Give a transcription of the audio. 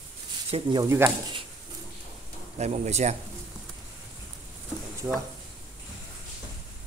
Xếp nhiều như gạch. Đây mọi người xem. Thấy chưa?